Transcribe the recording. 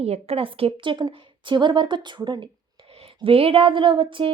ఎక్కడ స్కిప్ చేయకుండా చివరి వరకు చూడండి. వేడాదిలో వచ్చే.